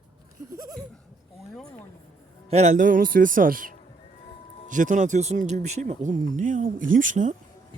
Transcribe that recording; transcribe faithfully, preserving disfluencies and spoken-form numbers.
Herhalde onun süresi var. Jeton atıyorsun gibi bir şey mi? Oğlum bu ne ya? Bu İyiymiş lan.